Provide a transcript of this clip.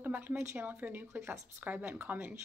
Welcome back to my channel. If you're new, click that subscribe button, comment, and